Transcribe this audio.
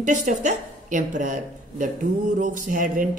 Interest of the emperor. The two rogues had rented.